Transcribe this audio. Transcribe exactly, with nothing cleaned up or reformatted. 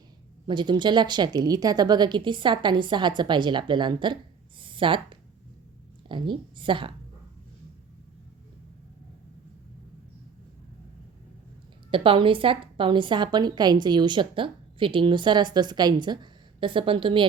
म्हणजे तुमच्या लक्षात येईल. इथं आता बघा किती सात आणि सहाचं पाहिजे आपल्याला अंतर, सात आणि सहा. तर पावणे सात पावणे सहा पण काहींचं येऊ शकतं, फिटिंगनुसार असतं काहींचं, तसं पण तुम्ही.